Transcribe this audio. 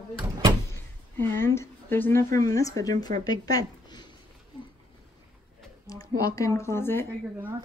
And there's enough room in this bedroom for a big bed. Walk-in closet.